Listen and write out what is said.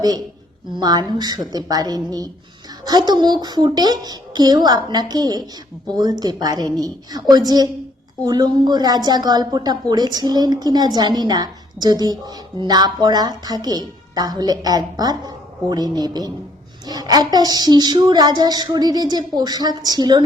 মানুষ হতে পারেননি। হয়তো মুখ ফুটে কেউ আপনাকে বলতে পারেনি। ওই যে উলঙ্গ রাজা গল্পটা পড়েছিলেন কিনা জানি না, যদি না পড়া থাকে তাহলে একবার পড়ে নেবেন। একটা শিশু রাজার শরীরে যে পোশাক ছিল।